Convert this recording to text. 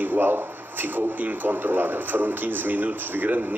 Igual, ficou incontrolável. Foram 15 minutos de grande